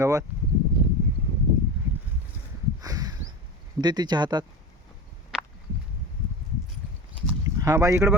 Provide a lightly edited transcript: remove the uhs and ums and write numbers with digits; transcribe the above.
गवत दे तिच्या हातात. हा बाई, इकडे बघ.